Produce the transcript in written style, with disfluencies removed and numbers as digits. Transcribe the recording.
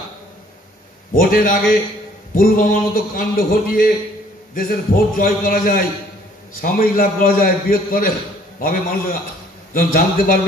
ভোটের আগে পুলওয়ামার মতো কাণ্ড ঘটিয়ে দেশের ভোট জয় করা যায়, সাময়িক লাভ করা যায়, বৃহত্তর ভাবে মানুষ যখন জানতে পারবে।